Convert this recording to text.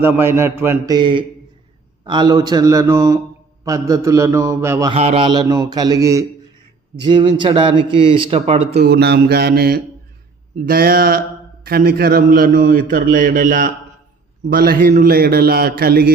సంబంధమైనటువంటి ఆలోచనలను, పద్ధతులను, వ్యవహారాలను కలిగి జీవించడానికి ఇష్టపడుతూ ఉన్నాం. కానీ దయా కనికరములను ఇతరుల ఎడల, బలహీనుల ఎడల కలిగి.